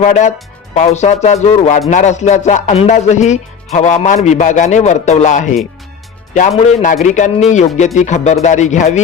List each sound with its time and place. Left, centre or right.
0.0 s speech: left
6.7 s speech: left